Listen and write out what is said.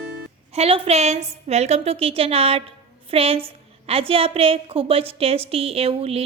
Hello friends, welcome to Kitchen Art. Friends, આજે આપણે ખૂબ જ ટેસ્ટી એવું